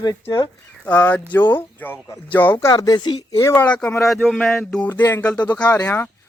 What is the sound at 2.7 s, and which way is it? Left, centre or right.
Speech, left.